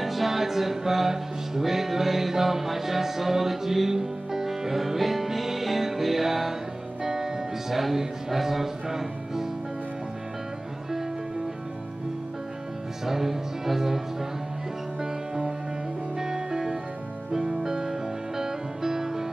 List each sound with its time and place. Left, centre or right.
0.0 s music: centre
13.0 s music: centre